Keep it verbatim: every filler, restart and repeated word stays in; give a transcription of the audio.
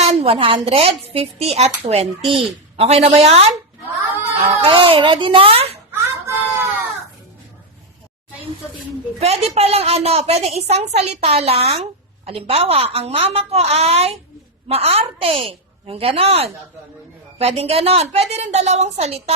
one hundred, fifty, at twenty. Okay na ba yan? Okay, ready na? Pwede pa lang ano, pwede isang salita lang. Halimbawa, ang mama ko ay maarte. Yung ganon. Pwedeng ganon. Pwede rin dalawang salita.